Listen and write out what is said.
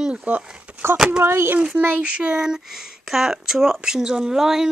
We've got copyright information, character options online.